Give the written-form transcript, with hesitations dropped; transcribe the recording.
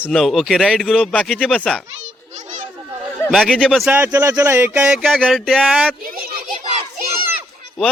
9. Okay, right group. बाकीचे बसा, बाकीचे बसा. चला चला, एका एका घरट्यात.